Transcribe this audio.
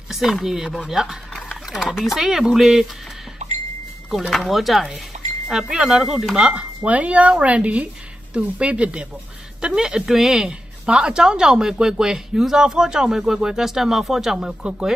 အဆင်ပြေတယ်ပေါ့ဗျာ။အဲဒီဆေးရည်ဘူးလေးကိုလည်းသဘောကျတယ်။အဲပြီးတော့နောက်တစ်ခုဒီမှာ1 year warranty သူပေးပစ်တယ်ပေါ့။တစ်နှစ်အတွင်းဘာအကြောင်းကြောင့်ပဲကွဲကွဲ user fault ကြောင့်ပဲကွဲကွဲ customer fault ကြောင့်ပဲကွဲကွဲ။